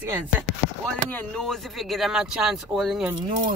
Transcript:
Yes. Holding your nose if you give them a chance, holding your nose.